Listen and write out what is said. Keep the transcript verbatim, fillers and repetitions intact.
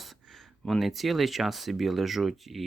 Вони цілий час собі лежуть і.